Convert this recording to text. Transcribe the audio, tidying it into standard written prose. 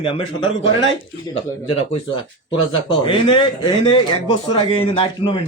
আমি সতর্ক করে নাই। যেটা কইছো তোরা যা কও। এনে এক বছর আগে এনে নাইট টুর্নামেন্ট।